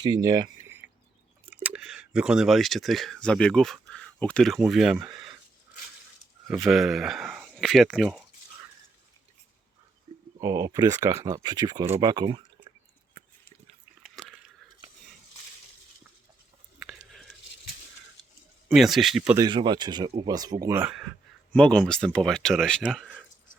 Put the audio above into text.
Nie wykonywaliście tych zabiegów, o których mówiłem w kwietniu, o opryskach przeciwko robakom. Więc jeśli podejrzewacie, że u Was w ogóle mogą występować czereśnie,